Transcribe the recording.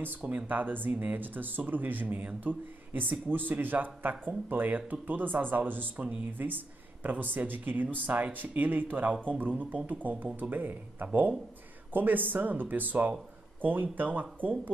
Comentadas e inéditas sobre o regimento. Esse curso ele já está completo, todas as aulas disponíveis para você adquirir no site eleitoralcombruno.com.br, tá bom? Começando, pessoal, com então a